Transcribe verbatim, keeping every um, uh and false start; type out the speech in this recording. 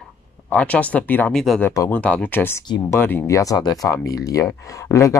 Această piramidă de pământ aduce schimbări în viața de familie legate